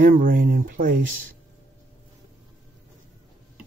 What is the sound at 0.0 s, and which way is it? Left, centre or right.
Speech, right.